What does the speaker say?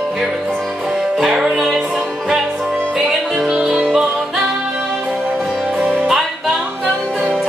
Appearance, paradise and press, being little Bona. I'm bound.